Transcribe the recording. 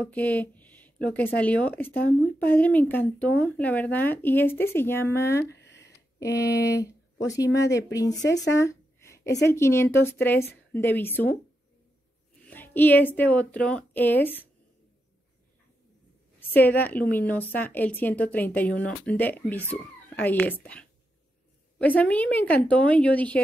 Lo que salió está muy padre, me encantó, la verdad. Y este se llama Pócima de Princesa. Es el 503 de Bissú. Y este otro es Seda Luminosa, el 131 de Bissú. Ahí está. Pues a mí me encantó y yo dije,